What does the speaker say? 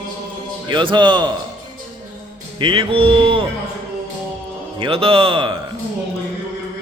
여섯, 일곱, 여덟.